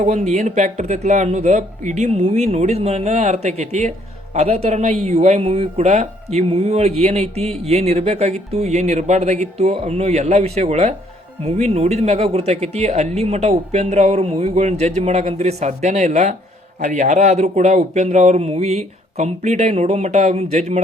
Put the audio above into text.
ಒಂದು ಏನು ಫ್ಯಾಕ್ಟ್ ಇರ್ತೈತಲ್ಲ ಅನ್ನೋದು ಇಡೀ ಮೂವಿ ನೋಡಿದ ಮೇಲೆ ಅರ್ಥ ಆಕೈತಿ. ಅದೇ ಥರನ ಈ UI movie ಕೂಡ, ಈ ಮೂವಿ ಒಳಗೆ ಏನೈತಿ, ಏನು ಇರಬೇಕಾಗಿತ್ತು, ಏನು ಇರಬಾರ್ದಾಗಿತ್ತು ಅನ್ನೋ ಎಲ್ಲ ವಿಷಯಗಳ ಮೂವಿ ನೋಡಿದ ಮ್ಯಾಗ ಗುರ್ತಾಕೈತಿ. ಅಲ್ಲಿ ಮಠ ಉಪೇಂದ್ರ ಅವ್ರ ಮೂವಿಗಳನ್ನ ಜಡ್ಜ್ ಮಾಡಕಂದ್ರಿ ಸಾಧ್ಯನೇ ಇಲ್ಲ. ಅದು ಯಾರ ಆದರೂ ಕೂಡ ಉಪೇಂದ್ರ ಅವ್ರ ಮೂವಿ ಕಂಪ್ಲೀಟಾಗಿ ನೋಡೋ ಮಟ್ಟ ಅದನ್ನ ಜಡ್ಜ್.